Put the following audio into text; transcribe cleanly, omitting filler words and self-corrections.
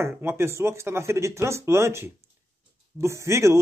Uma pessoa que está na fila de transplante do fígado.